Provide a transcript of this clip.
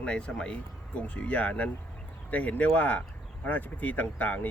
ในสมัยกรุงศรีอยุธยานั้น จะเห็นได้ว่าพระราชพิธีต่างๆ